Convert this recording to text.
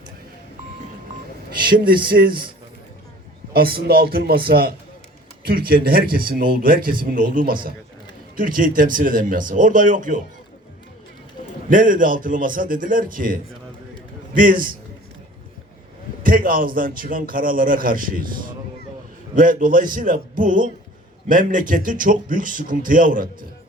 Şimdi siz aslında Altılı Masa Türkiye'nin herkesin olduğu, her kesimin olduğu masa. Türkiye'yi temsil eden masa. Orada yok yok. Ne dedi Altılı Masa? Dediler ki biz tek ağızdan çıkan kararlara karşıyız. Ve dolayısıyla bu memleketi çok büyük sıkıntıya uğrattı.